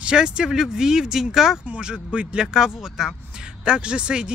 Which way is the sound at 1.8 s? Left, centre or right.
Right.